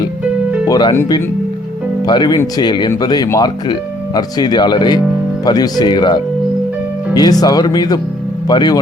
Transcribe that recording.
ஒரு அன்பின் பரிவின் செயல் என்பதை மார்க்கு நற்செய்தியாளரை பதிவு செய்கிறார். இயேசு அவர் மீது பரிவு.